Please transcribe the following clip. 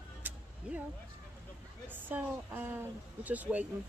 Yeah. So I'm just waiting.